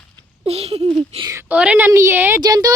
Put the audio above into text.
ఒరే నన్ను ఏ జంతువు.